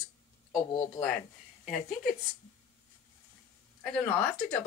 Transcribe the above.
A wool blend. And I think it's, I don't know, I'll have to double